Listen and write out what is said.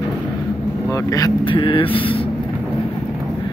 Look at this.